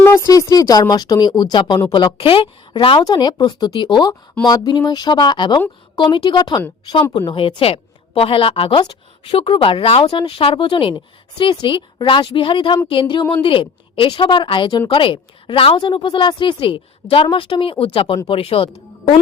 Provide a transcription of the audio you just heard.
শ্রী শ্রী জন্মাষ্টমী উদযাপন উপলক্ষে রাউজানে প্রস্তুতি ও মতবিনিময় সভা এবং কমিটি গঠন সম্পূর্ণ হয়েছে। ১ আগস্ট শুক্রবার রাউজান সার্বজনীন শ্রী শ্রী রাসবিহারী ধাম কেন্দ্রীয় মন্দিরে এ সভার আয়োজন করে রাউজান উপজেলা শ্রী শ্রী জন্মাষ্টমী উদযাপন পরিষদ।